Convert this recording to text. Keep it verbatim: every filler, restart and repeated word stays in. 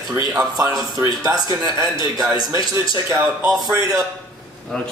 Three, I'm fine with three. That's gonna end it, guys. Make sure to check out Alfredo. Okay.